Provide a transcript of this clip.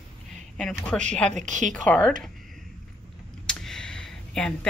And of course you have the key card. And